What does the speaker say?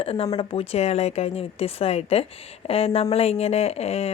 നമ്മുടെ പൂച്ചകളെ കഴിഞ്ഞ് വ്യത്യസ്തമായിട്ട് നമ്മളെ ഇങ്ങനെ.